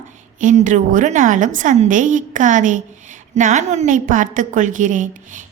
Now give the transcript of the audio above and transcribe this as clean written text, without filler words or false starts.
என்று ஒரு நாளும் சந்தேகிக்காதே. நான் உன்னை பார்த்து கொள்கிறேன்.